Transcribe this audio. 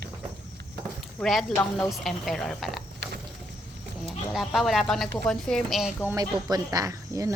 Red Long Nose Emperor pala. Ayan, wala pang nagko-confirm eh kung may pupunta. Yun.